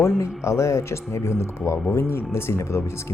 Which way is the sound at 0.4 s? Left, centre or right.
Left.